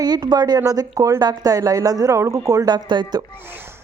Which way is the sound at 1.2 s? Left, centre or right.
Right.